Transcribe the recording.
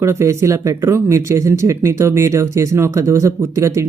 కూడా ఫేస్ ఇలా పెట్టరు. మీరు చేసిన చట్నీతో మీరు చేసిన ఒక దోశ పూర్తిగా.